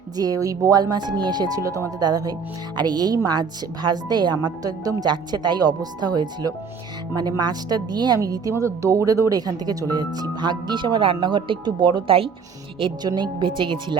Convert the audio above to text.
যে ওই বোয়াল মাছ নিয়ে এসেছিলো তোমাদের দাদাভাই। আর এই মাছ ভাজতে আমার তো একদম যাচ্ছে তাই অবস্থা হয়েছিল, মানে মাছটা দিয়ে আমি রীতিমতো দৌড়ে দৌড়ে এখান থেকে চলে যাচ্ছি। ভাগ্যিস আমার রান্নাঘরটা একটু বড়, তাই এর জন্যই বেঁচে গেছিলাম।